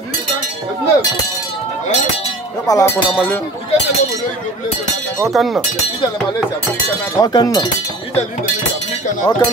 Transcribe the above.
Ịkpala akụ na Male. Okenna. Okenna. Okenna.